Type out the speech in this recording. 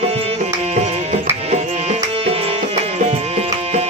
(no speech)